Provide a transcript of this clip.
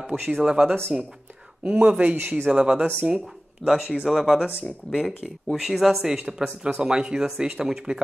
Por x elevado a 5. Uma vez x elevado a 5 dá x elevado a 5, bem aqui. O x à sexta, para se transformar em x à sexta, multiplicar